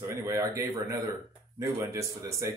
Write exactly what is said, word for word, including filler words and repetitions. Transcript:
So anyway, I gave her another new one just for the sake.